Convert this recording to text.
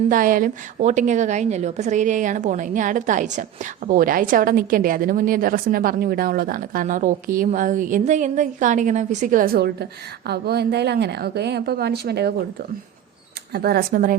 എന്തായാലും വോട്ടിങ്ങൊക്കെ കഴിഞ്ഞല്ലോ, അപ്പോൾ ശ്രീരേഖയാണ് പോകണത് ഇനി അടുത്ത ആഴ്ച. അപ്പോൾ ഒരാഴ്ച അവിടെ നിൽക്കണ്ടേ, അതിന് മുന്നേ റസ്മിനെ പറഞ്ഞു വിടാനുള്ളതാണ്. കാരണം റോക്കിയും എന്താ കാണിക്കണം ഫിസിക്കൽ അസോൾട്ട്. അപ്പോൾ എന്തായാലും അങ്ങനെ ഓക്കെ. അപ്പോൾ പണിഷ്മെന്റൊക്കെ കൊടുത്തു. അപ്പോൾ റസ്മിൻ പറയും,